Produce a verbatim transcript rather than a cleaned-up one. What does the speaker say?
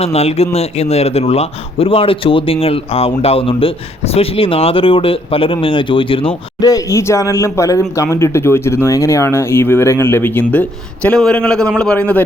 നൽകുന്നത് എന്ന തരത്തിലുള്ള ഒരുപാട് ചോദ്യങ്ങൾ ആ, ഉണ്ടാവുന്നുണ്ട്. എസ്പെഷ്യലി നാദിറയോട് പലരും ഇങ്ങനെ ചോദിച്ചിരുന്നു. എന്റെ ഈ ചാനലിലും പലരും കമന്റ് ഇട്ട് ചോദിച്ചിരുന്നു, എങ്ങനെയാണ് ഈ വിവരങ്ങൾ ലഭിക്കുന്നത്. ചില വിവരങ്ങളൊക്കെ നമ്മൾ പറയുന്നത്.